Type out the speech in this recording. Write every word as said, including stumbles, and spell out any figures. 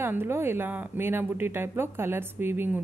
అందులో ఇలా మీనా బుట్టి టైప్లో కలర్స్ వీవింగ్.